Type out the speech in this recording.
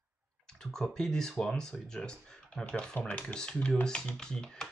To copy this one, so you just perform like a sudo cp.